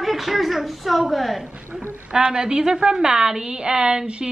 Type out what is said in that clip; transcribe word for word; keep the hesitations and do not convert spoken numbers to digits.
Pictures are so good. Um, these are from Maddie, and she